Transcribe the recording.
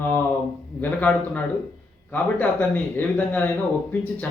వెనకాడుతున్నాడు. కాబట్టి అతన్ని ఏ విధంగానైనా ఒప్పించి.